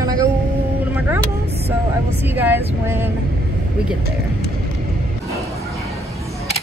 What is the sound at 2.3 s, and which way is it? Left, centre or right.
Speech, centre.